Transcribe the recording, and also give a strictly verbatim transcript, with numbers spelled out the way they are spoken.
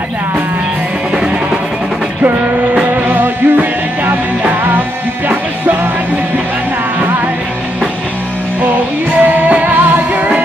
At night. Girl, you really got me now. You got me so I can sleep at night. Oh yeah, you really.